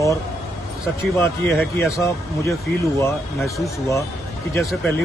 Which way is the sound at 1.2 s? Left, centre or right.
Centre.